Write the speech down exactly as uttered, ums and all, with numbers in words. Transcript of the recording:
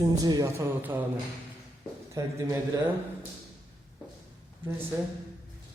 Üçüncü yataq otağını təqdim edirəm. Bura isə.